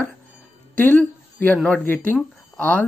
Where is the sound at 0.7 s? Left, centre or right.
Left.